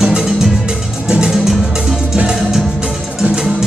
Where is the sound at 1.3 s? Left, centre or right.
Centre.